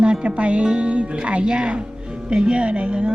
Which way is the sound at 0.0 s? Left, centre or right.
Right.